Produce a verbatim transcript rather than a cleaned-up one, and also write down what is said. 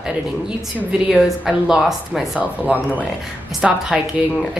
Editing YouTube videos. I lost myself along the way. I stopped hiking. I